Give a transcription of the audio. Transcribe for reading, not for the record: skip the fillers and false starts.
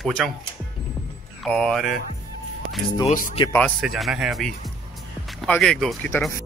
पहुँचा हूँ और इस दोस्त के पास से जाना है अभी आगे एक दोस्त की तरफ।